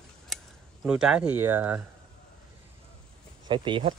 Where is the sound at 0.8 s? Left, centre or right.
Centre.